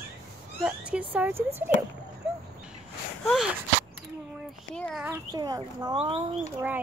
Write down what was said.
Let's get started to this video. We're here after a long ride.